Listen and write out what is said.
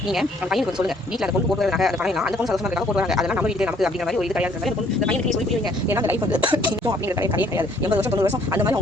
நீங்க அந்த பையனுக்கு வந்து சொல்லுங்க, வீட்டில் அந்த பொண்ணு போட்டு வர நகை, அந்த பணம் எல்லாம் அந்த பொண்ணு சந்தோஷமா இருக்காங்க போட்டு வராங்க, அதெல்லாம் நம்ம வீட்டுக்கு நமக்கு அப்படிங்கிற மாதிரி ஒரு இது கிடையாது. மாதிரி அந்த பையனுக்கு நீங்க சொல்லி புரிய வைங்க. ஏன்னா அந்த லைஃப் வந்து இன்னும் அப்படிங்கிற கிடையாது கிடையாது. 80 வருஷம் 90 வருஷம் அந்த மாதிரி.